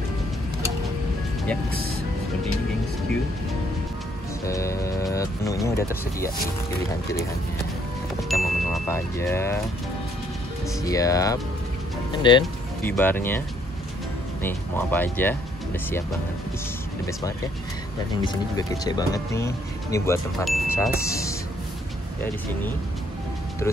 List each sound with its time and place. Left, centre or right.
4.5 s speech: centre
8.2 s speech: centre
10.9 s speech: centre
14.4 s speech: centre
18.2 s speech: centre